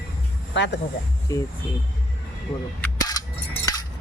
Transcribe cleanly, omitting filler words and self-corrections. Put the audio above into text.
பார்த்துக்கோங்க. சரி சரி, போதும்.